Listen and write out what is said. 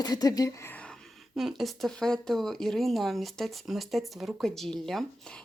Тобі естафету. Ірина, мистецтво рукоділля.